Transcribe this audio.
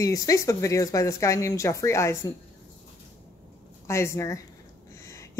These Facebook videos by this guy named Jeffrey Eisner.